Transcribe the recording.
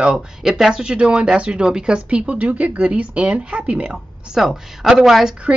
So if that's what you're doing, that's what you're doing, because people do get goodies in Happy Mail. So otherwise,